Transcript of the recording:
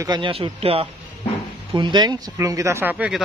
Ikannya sudah bunting, sebelum kita sape kita